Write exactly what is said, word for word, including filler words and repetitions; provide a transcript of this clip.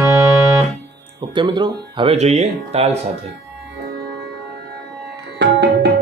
Okay મિત્રો, હવે જોઈએ તાલ સાથે.